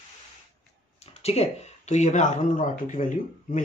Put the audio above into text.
ठीक है, तो ये हमें R1 और R2 की वैल्यू मिल।